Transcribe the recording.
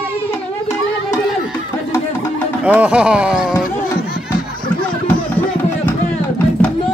Oh.